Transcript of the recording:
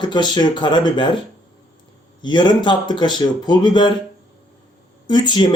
Kaşığı karabiber, yarım tatlı kaşığı pul biber, 3 yemek